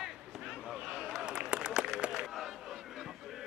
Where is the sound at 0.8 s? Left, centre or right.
Right.